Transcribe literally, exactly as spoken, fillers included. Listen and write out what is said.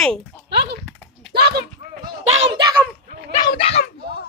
Dog him! Dog him! Dog him! Dog him! Dog him! Dog him!